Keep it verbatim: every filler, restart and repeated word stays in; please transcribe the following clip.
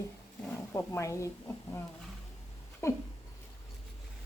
กบใหม่อีกอืม